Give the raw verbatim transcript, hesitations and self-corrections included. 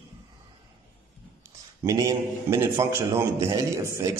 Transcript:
منين؟ من ال function اللي هو مديها لي f x.